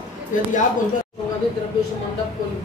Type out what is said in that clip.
यदि आप सुगंधित द्रव्यों से मंडप को।